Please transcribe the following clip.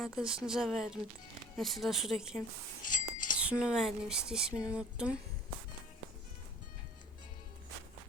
Arkadaşınıza verdim. Mesela şuradaki şunu verdim işte, ismini unuttum.